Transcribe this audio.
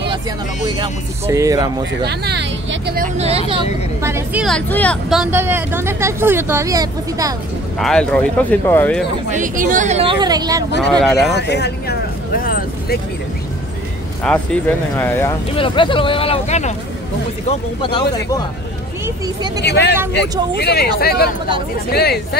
Sí, gran música. Ana, y ya que veo uno de esos parecido al suyo, ¿dónde está el suyo todavía depositado? Ah, el rojito sí todavía. Y no se lo vas a arreglar. No, la verdad no sé. Esa línea, esa Lake, mire. Ah, sí, venden allá. Y me lo presto, lo voy a llevar a la bocana. Con musicón, con un patadón que le ponga. Sí, siente que no le dan mucho uso.